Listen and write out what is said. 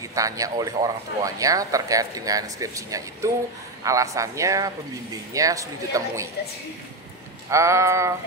Ditanya oleh orang tuanya terkait dengan skripsinya itu, alasannya pembimbingnya sulit ditemui.